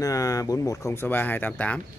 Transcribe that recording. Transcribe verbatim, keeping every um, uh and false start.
bốn một không sáu ba hai tám tám.